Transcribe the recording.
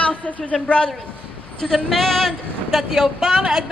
Sisters and brothers, to demand that the Obama